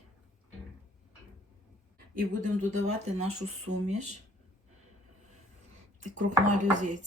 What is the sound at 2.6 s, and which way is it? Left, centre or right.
Speech, centre.